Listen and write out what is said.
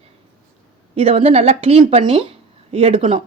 இதை வந்து நல்லா க்ளீன் பண்ணி எடுக்கணும்.